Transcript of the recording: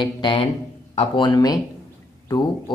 10 upon में 2।